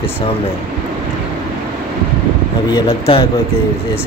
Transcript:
के सामने। अब ये लगता है कोई कि ऐसे।